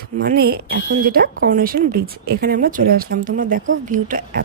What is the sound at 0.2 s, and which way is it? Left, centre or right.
A woman's voice, right.